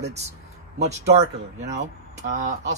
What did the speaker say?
It's much darker, you know. I'll